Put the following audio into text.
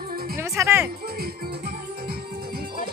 Nimo sare.